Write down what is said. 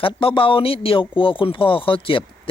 ขัดเบาๆนิดเดียวกลัวคุณพ่อเขาเจ็บ